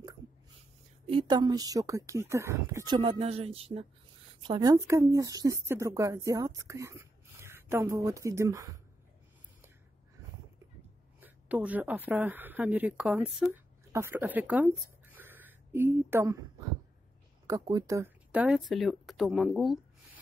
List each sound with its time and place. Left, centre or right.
1.1 s speech: centre
11.1 s speech: centre
17.5 s speech: centre